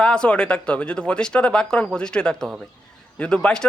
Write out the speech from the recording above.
আছে ওটাই থাকতে হবে। যদি 25টাতে ভাগ করেন 25টাই থাকতে হবে, যদি 22টা।